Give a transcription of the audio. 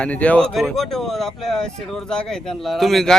आणि ज्या हो, घरी वस्तू गोठे आपल्या शेडवर जागा आहे त्यांना. तुम्ही गाय.